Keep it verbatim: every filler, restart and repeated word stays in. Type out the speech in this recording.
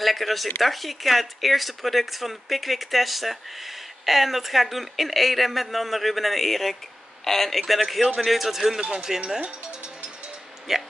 Lekker rustig dagje. Ik ga het eerste product van de Pickwick testen. En dat ga ik doen in Ede met Nanda, Ruben en Erik. En ik ben ook heel benieuwd wat hun ervan vinden. Ja,